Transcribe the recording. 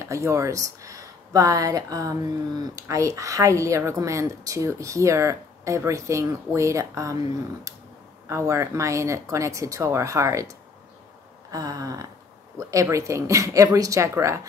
yours. But I highly recommend to hear everything with our mind connected to our heart. Everything, every chakra.